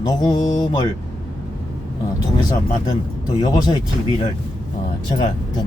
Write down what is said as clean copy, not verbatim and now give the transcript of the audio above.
녹음을 통해서 만든 또 여보세요 TV를 제가.